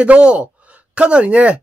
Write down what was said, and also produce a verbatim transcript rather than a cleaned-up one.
ど、かなりね、